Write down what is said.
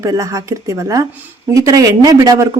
ಎಲ್ಲ ಹಾಕಿರ್ತೀವಲ್ಲ, ಈ ಥರ ಎಣ್ಣೆ ಬಿಡೋವರೆಗೂ.